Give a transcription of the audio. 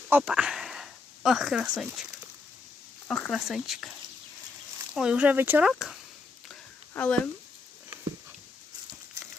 Опа! Ох, красунчик. Ох, красунчик. Ой, вже вечорок. Але.